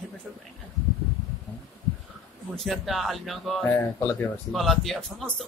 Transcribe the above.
আশেপাশে পাই না। মুর্শিদাবাদ, আলীনগর, হ্যাঁ, কলাতিয়াবাসী, কলাতিয়া, সমস্ত।